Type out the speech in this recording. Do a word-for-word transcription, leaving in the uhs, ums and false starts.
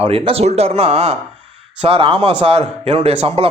அவர் என்ன சொல்லிட்டாருன்னா, சார் ஆமாம் சார், என்னுடைய சம்பளம்.